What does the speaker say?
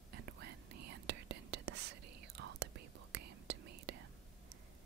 And when he entered into the city, all the people came to meet him.